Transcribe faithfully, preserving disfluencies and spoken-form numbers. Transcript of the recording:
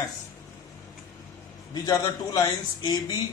S. These are the two lines A B.